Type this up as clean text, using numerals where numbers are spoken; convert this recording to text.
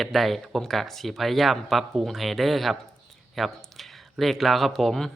ได้ผมกะสิพยายามปรับปรุงให้เด้อครับ ครับ เลขลาวครับผม